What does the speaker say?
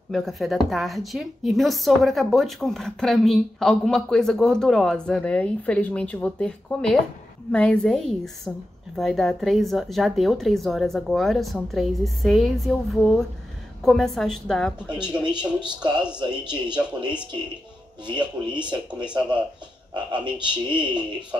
Meu café da tarde. E meu sogro acabou de comprar pra mim alguma coisa gordurosa, né? Infelizmente eu vou ter que comer, mas é isso. Vai dar 3 horas, já deu 3 horas agora, são 3:06 e eu vou começar a estudar. Porque antigamente tinha muitos casos aí de japonês que via a polícia, começava a mentir,